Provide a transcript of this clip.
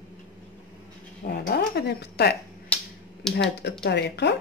Voilà، غادي نقطع بهاد الطريقة.